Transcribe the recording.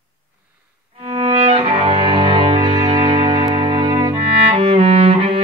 (no speech)